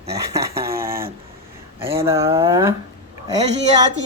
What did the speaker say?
Ayan. Ayan o. Ayan si Ate.